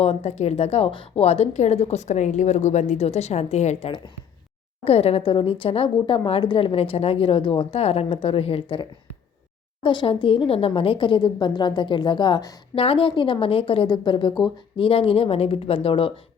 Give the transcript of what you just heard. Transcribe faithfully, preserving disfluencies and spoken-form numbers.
ಅಂತ ಕೇಳಿದಾಗ, ಓ ಅದನ್ನು ಕೇಳೋದಕ್ಕೋಸ್ಕರ ಇಲ್ಲಿವರೆಗೂ ಬಂದಿದ್ದು ಅಂತ ಶಾಂತಿ ಹೇಳ್ತಾಳೆ. ಆಗ ರಂಗನಾಥವರು, ನೀನು ಚೆನ್ನಾಗಿ ಊಟ ಮಾಡಿದ್ರೆ ಅಲ್ವೇ ಚೆನ್ನಾಗಿರೋದು ಅಂತ ರಂಗನಾಥವರು ಹೇಳ್ತಾರೆ. ಆಗ ಶಾಂತಿ, ಏನು ನನ್ನ ಮನೆ ಕರೆಯೋದಕ್ಕೆ ಬಂದ್ರ ಅಂತ ಕೇಳಿದಾಗ, ನಾನು ಯಾಕೆ ನಿನ್ನ ಮನೆ ಕರೆಯೋದಕ್ಕೆ ಬರಬೇಕು, ನೀನಾ ನೀನೇ ಮನೆ ಬಿಟ್ಟು ಬಂದವಳು.